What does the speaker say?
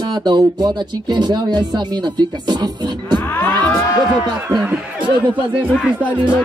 Nada, o pó da Tinkerbell e essa mina fica safada. Eu vou batendo, eu vou fazendo freestyle.